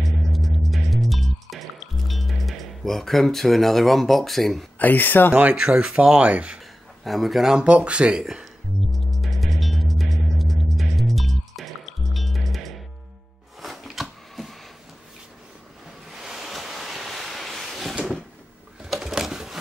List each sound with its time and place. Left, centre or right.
0.3 s music: centre
4.7 s speech: left
5.5 s speech: centre
7.1 s speech: centre
7.6 s speech: right
8.2 s speech: centre
9.1 s music: centre
13.6 s a sound: centre
16.1 s waves: centre
18.9 s a sound: centre